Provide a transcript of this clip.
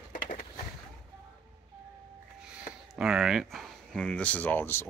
All right, and this is all just